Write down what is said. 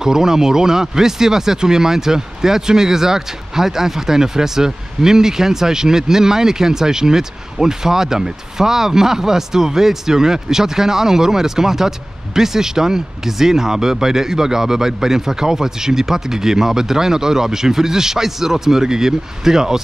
Corona Morona. Wisst ihr, was er zu mir meinte? Der hat zu mir gesagt, halt einfach deine Fresse, nimm die Kennzeichen mit, nimm meine Kennzeichen mit und fahr damit. Fahr, mach, was du willst, Junge. Ich hatte keine Ahnung, warum er das gemacht hat, bis ich dann gesehen habe, bei der Übergabe, bei dem Verkauf, als ich ihm die Patte gegeben habe, 300 Euro habe ich ihm für diese scheiße Rotzmöhre gegeben. Digga, aus